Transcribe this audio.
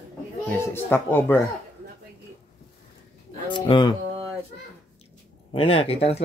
Yes, stop over. Ang likod. Ayun na, kita na sila.